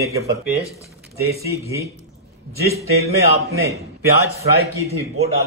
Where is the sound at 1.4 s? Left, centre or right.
Centre.